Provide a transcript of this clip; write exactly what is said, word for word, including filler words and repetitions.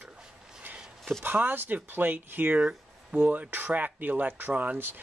The positive plate here will attract the electrons.